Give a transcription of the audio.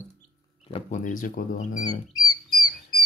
Japonesa e a codorna.